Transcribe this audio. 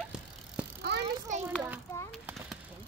I want to stay here.